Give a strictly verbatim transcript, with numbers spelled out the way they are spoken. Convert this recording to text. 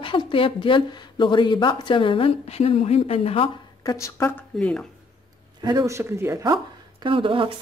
بحال الطياب ديال الغريبة تماما. حنا المهم انها كتشقق لينا. هذا هو الشكل ديالها، كنوضعوها في.